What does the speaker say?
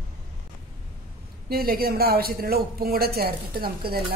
ഇനി ഇതിലേക്ക് നമ്മുടെ ആവശ്യത്തിനുള്ള ഉപ്പും കൂടെ ചേർത്തിട്ട് നമുക്കിതെല്ലാം